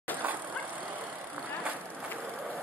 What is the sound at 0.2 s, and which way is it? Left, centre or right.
Vehicle, right.